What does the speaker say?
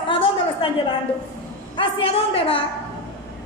¿A dónde lo están llevando? ¿Hacia dónde va?